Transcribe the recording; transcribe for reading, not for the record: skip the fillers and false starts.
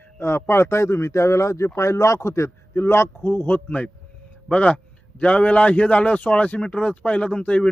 पळताय तुम्ही, त्यावेळेला जे पाय लॉक होते ते लॉक होत नाहीत. बघा, ज्या वेळेला हे झालं 1600 मीटरच पहिला तुमचा इव्हेंट.